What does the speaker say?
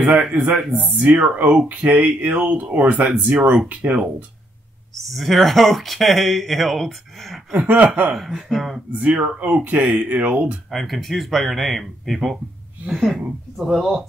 Is that 0K ild or is that zero killed? 0K ild. 0K ild. I'm confused by your name, people. Just a little.